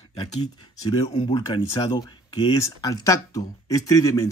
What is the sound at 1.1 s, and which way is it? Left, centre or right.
Speech, centre.